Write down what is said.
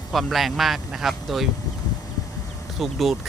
ความแรงมากนะครับ โดย ถูกดูด